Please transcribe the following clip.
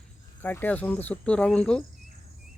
కట్టేసి ఉంది చుట్టూ రౌండు.